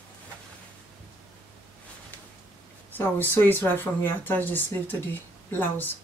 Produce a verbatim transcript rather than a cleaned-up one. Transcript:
So I will sew it right from here, attach the sleeve to the blouse.